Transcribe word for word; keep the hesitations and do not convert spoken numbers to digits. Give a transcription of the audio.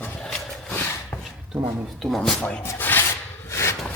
Tu mamy, tu mamy fajnie.